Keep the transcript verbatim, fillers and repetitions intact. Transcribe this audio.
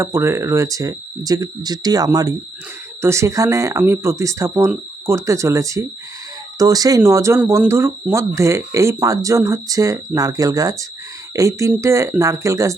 পড়ে রয়েছে, যে যেটি আমারই, তো সেখানে আমি প্রতিস্থাপন করতে চলেছি। তো সেই নজন বন্ধুর মধ্যে এই পাঁচজন হচ্ছে নারকেল গাছ। এই তিনটে নারকেল গাছ।